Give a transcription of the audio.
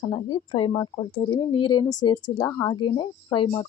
ಚೆನ್ನಾಗಿ ಫ್ರೈ ಮಾಡ್ಕೊಳ್ತಾ ಇದ್ದೀನಿ. ನೀರೇನು ಸೇರಿಸಿಲ್ಲ, ಹಾಗೇ ಫ್ರೈ.